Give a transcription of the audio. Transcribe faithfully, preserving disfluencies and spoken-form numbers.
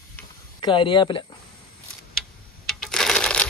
കരിയാപ്പില.